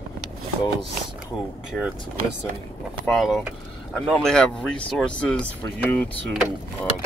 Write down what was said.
For those who care to listen or follow, I normally have resources for you to